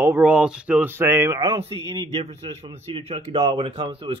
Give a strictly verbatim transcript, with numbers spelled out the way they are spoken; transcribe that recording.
Overall, it's still the same. I don't see any differences from the Seed of Chucky doll when it comes to his